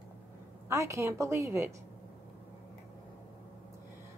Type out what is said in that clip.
I can't believe it.